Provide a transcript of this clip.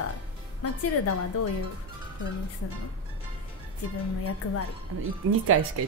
マチルダはどういう風にすんの？自分の役割。 2回しか。